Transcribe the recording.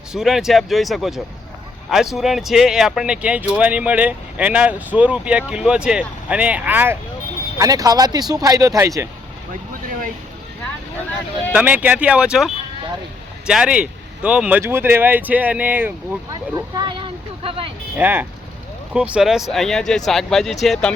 સુરણ છે, આપ જોઈ શકો છો. આ સુરણ છે એ આપણને ક્યાંય જોવા નહીં મળે. એના 100 રૂપિયા કિલો છે. અને આને ખાવાથી શું ફાયદો થાય છે? મજબૂત રહેવાય. તમે ક્યાંથી આવો છો? ચારી. તો મજબૂત રહેવાય છે અને હા, ખૂબ સરસ. અહીંયા જે શાકભાજી છે તમે.